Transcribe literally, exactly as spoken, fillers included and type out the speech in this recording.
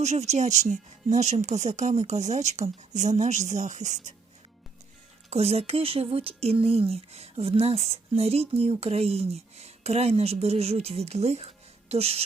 Дуже вдячні нашим козакам і козачкам за наш захист. Козаки живуть і нині в нас, на рідній Україні. Край наш бережуть від лих, тож.